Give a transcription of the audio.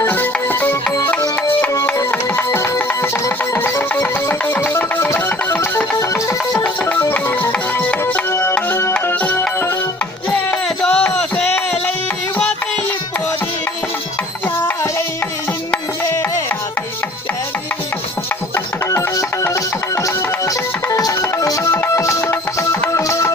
ஏதோ சேலை ஓசை இப்போது யாரை இங்கே ஆசைவிட்டது?